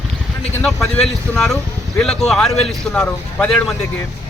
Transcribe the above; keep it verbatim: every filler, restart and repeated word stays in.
కింద పదివేలు ఇస్తున్నారు, వీళ్ళకు ఆరు వేలు ఇస్తున్నారు పదిహేడు మందికి.